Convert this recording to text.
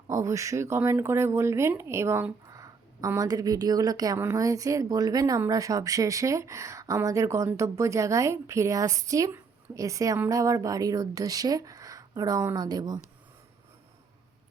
অবশ্যই কমেন্ট করে বলবেন এবং আমাদের ভিডিওগুলো কেমন হয়েছে বলবেন। আমরা সব শেষে আমাদের গন্তব্য জায়গায় ফিরে আসছি, এসে আমরা আবার বাড়ির উদ্দেশ্যে রওনা দেব।